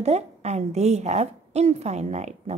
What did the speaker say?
And they have infinite number.